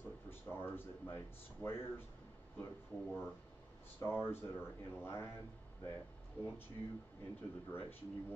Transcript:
Look for stars that make squares. Look for stars that are in line that point you into the direction you want.